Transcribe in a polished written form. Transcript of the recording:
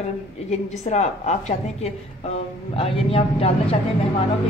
ये जिस तरह आप चाहते हैं कि यानी आप डालना चाहते हैं मेहमानों के।